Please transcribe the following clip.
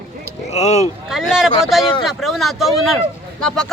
కళ్ళార పోతా చూసిన ప్రభు నాతో ఉన్నాడు. నా పక్క.